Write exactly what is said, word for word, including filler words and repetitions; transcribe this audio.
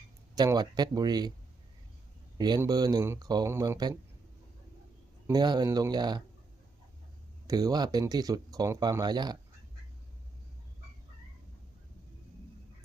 จังหวัดเพชรบุรี เหรียญเบอร์หนึ่งของเมืองเพชร เนื้อเงินลงยา ถือว่าเป็นที่สุดของความหายาก